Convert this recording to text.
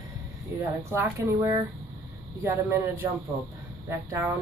If you got a clock anywhere, you got a minute of jump rope. Back down.